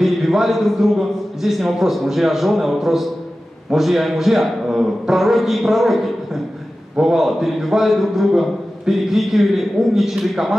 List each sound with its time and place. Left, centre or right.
0.0 s a man's voice: centre